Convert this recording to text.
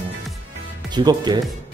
즐겁게.